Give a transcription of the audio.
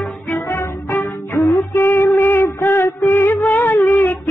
झुमके में झांसी वाली।